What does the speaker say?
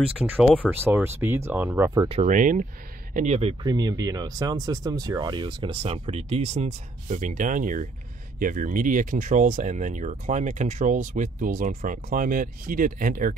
Cruise control for slower speeds on rougher terrain. And you have a premium B&O sound system, so your audio is going to sound pretty decent. Moving down, you have your media controls and then your climate controls with dual zone front climate, heated and air.